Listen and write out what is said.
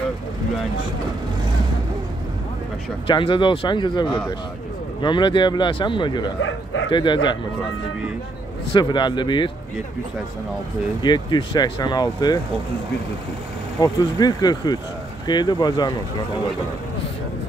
Ürəyin istəyən. Qəşəng. Gəncədə olsan gözəl qədər. Nömrə deyə bilərsən buna görə? De də zəhmət olmasa. 051 051 786 786 31 43. 31 43. Xeyirli bazarın olsun. Sağ ol.